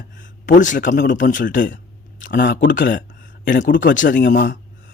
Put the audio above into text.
போலீஸில் கம்ப்ளைண்ட் கொடுப்பேன்னு சொல்லிட்டு. ஆனால் கொடுக்கல. என்னை கொடுக்க வச்சாதீங்கம்மா.